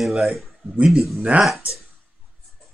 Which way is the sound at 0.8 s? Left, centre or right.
Centre.